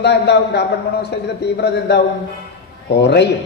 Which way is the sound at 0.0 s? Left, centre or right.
Left.